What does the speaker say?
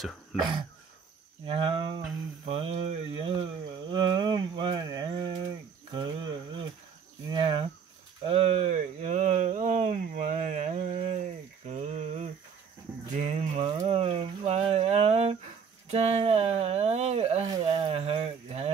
ल।